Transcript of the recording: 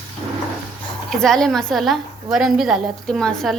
हे झाले मसाला, वरण बी झालं. आता ते मसाले.